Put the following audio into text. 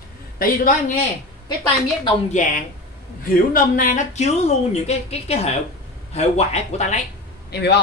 Tại vì tôi nói em nghe, cái tam giác đồng dạng hiểu nôm na nó chứa luôn những cái hệ quả của Talet, em hiểu không?